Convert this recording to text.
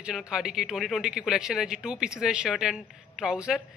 Original खाड़ी की 2020 की कलेक्शन है जी। 2 पीसेज हैं, shirt and trouser.